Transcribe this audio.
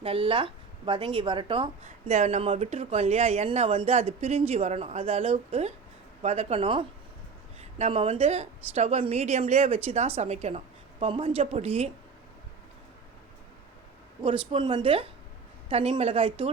நல்லா வதங்கி வரட்டும். இந்த நம்ம விட்டுருக்கோம் இல்லையா, எண்ணெய் வந்து அது பிரிஞ்சு வரணும். அது அளவுக்கு வதக்கணும். நம்ம வந்து ஸ்டவ்வை மீடியம்லேயே வச்சு தான் சமைக்கணும். இப்போ மஞ்சள் பொடி ஒரு ஸ்பூன் வந்து தனி மிளகாய் தூள்.